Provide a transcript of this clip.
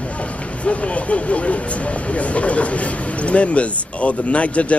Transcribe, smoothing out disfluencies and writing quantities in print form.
Members of the Niger Delta.